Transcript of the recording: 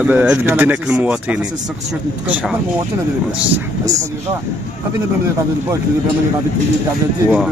Ad bedden ak lmuwaṭinin. Xas yessenqes cwiṭ n ttqir, ḥuma lmuwaṭin ad irbeḥ. Qa din bnadem ad iɣa di lbank, din bnadem ad iɣa di الإعدادية, din bnadem